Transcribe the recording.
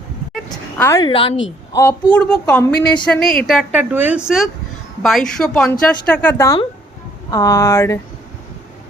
আর রানী, অপূর্ব কম্বিনেশনে এটা একটা ডুয়েল সিল্ক, 2250 টাকা দাম। আর।